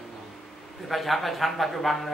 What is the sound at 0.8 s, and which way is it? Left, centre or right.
A man's voice, centre.